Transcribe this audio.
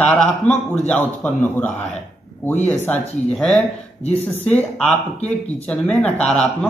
नकारात्मक ऊर्जा उत्पन्न हो रहा है, कोई ऐसा चीज है जिससे आपके किचन में नकारात्मक।